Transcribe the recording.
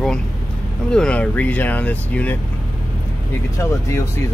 Everyone, I'm doing a regen on this unit. You can tell the DOC is